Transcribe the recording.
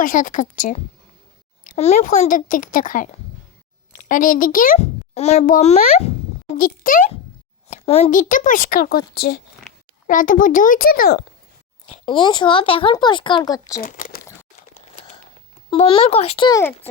প্রসাদ খাচ্ছে, আমি ফোন দেখতে দেখতে খাই। আর এদিকে আমার বম্মা দিতে মন্দিরটা পরিষ্কার করছে। রাতে পুজো হয়েছে তো, এই জন্য সব এখন পরিষ্কার করছে। বম্মার কষ্ট হয়ে যাচ্ছে।